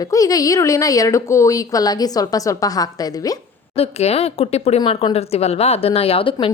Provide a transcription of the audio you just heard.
ಈಗ ಈರುಳ್ಳಿನ ಎರಡಕ್ಕೂ ಈಕ್ವಲ್ ಆಗಿ ಸ್ವಲ್ಪ ಸ್ವಲ್ಪ ಹಾಕ್ತಾ ಇದ್ದೀವಿ. ಅದಕ್ಕೆ ಕುಟ್ಟಿ ಪುಡಿ ಮಾಡ್ಕೊಂಡಿರ್ತೀವಲ್ವ, ಅದನ್ನು ಯಾವುದಕ್ಕೆ.